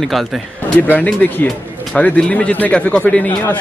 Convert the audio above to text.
निकालते हैं। ये ब्रांडिंग देखिए, सारे दिल्ली में जितने cafe coffee day नहीं है।